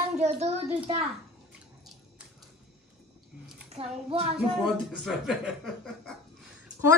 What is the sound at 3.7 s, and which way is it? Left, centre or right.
Speech, right.